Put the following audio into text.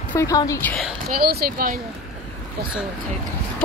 £3 each. We're also buying a bottle of Coke.